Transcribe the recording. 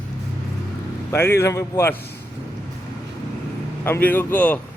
Tarik sampai puas. Ambil koko.